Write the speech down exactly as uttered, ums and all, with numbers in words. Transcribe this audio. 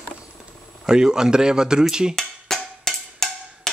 Are you Andrea Vadrucci?